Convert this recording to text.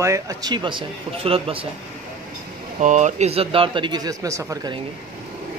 अच्छी बस है, खूबसूरत बस है और इज़्ज़तदार तरीके से इसमें सफ़र करेंगे।